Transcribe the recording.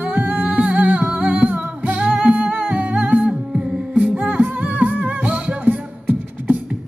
Hold your head up.